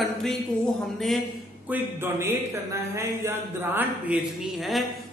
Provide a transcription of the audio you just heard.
Country को हमने कोई डोनेट करना है या ग्रांट भेजनी है।